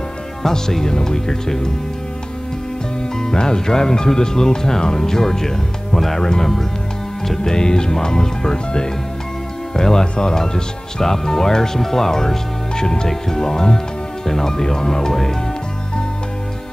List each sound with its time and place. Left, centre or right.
0.4 s speech: centre
3.2 s speech: left
6.2 s speech: centre